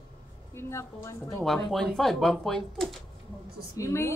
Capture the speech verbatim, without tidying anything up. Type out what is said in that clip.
Yun nga po, one point five. Ito, one point five, one point two. Yung may